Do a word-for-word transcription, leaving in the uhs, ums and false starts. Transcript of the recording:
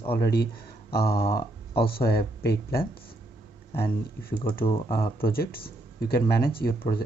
Already uh, also have paid plans. And if you go to uh, projects, you can manage your project.